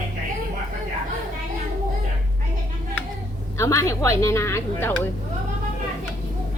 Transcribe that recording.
เอามาให้ข่อยแน่นะคุณเจ้าเอ้ย